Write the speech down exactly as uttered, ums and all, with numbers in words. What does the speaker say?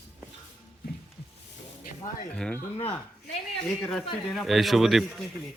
হ্যাঁ। एक रस्सी देना। এই শুভদীপ।